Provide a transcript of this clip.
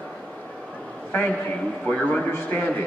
Thank you for your understanding.